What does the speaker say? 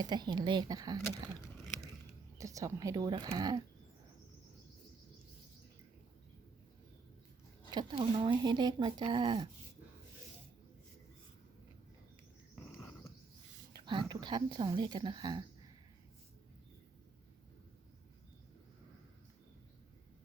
จะเห็นเลขนะคะนี่ค่ะ จะส่องให้ดูนะคะ เจ้าเต่าน้อยให้เลขหน่อยจ้า พาทุกท่านส่องเลขกันนะคะ